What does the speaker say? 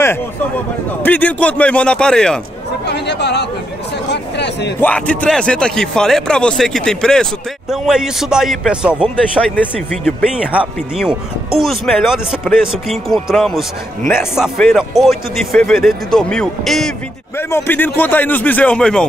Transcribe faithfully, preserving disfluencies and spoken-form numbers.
É. Pedindo quanto, meu irmão, na pareia? Você pode vender barato, meu amigo. Isso é quatro e trezentos. quatro e trezentos aqui. Falei pra você que tem preço? Tem. Então é isso daí, pessoal. Vamos deixar aí nesse vídeo bem rapidinho os melhores preços que encontramos nessa feira, oito de fevereiro de dois mil e vinte. Meu irmão, pedindo quanto aí nos bezerros, meu irmão?